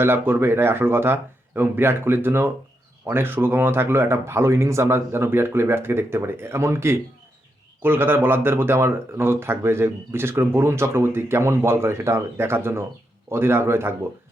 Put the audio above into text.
জয়লাভ করবে, এটাই আসল কথা। এবং বিরাট কোহলির জন্য অনেক শুভকামনা থাকলো, একটা ভালো ইনিংস আমরা যেন বিরাট কোহলির ব্যাট থেকে দেখতে পারি। এমনকি কলকাতার বলারদের প্রতি আমার নজর থাকবে যে বিশেষ করে বরুণ চক্রবর্তী কেমন বল করে সেটা দেখার জন্য অধীর আগ্রহে থাকবো।